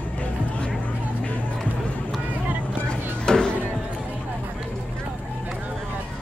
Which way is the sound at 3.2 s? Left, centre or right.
Centre.